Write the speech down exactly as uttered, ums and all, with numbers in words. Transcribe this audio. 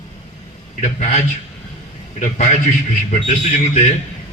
ఇక్కడ ప్యాచ్ ఇక్కడ patch dust జరిగితే.